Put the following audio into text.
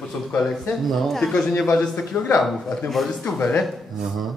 Początku Aleks, nie? No. Tylko że nie waży 100 kg, a ty waży stówę, nie? Aha.